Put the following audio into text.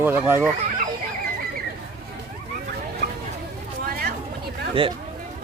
จักหน่อยดู เจ๊